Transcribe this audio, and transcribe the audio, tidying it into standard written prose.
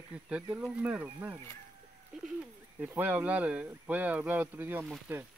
Que usted es de los meros, meros. Y puede hablar otro idioma usted.